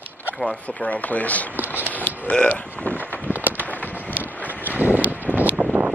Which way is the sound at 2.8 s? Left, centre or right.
Left.